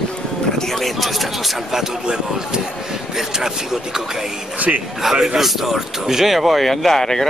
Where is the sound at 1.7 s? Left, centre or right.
Centre.